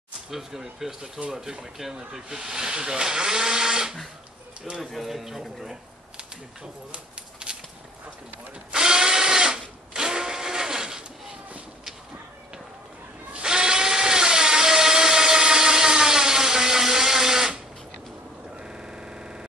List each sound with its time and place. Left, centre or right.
0.3 s speech: centre
4.9 s speech: centre
6.1 s a sound: right
8.7 s drill: centre
13.3 s tools: right
18.6 s cacophony: centre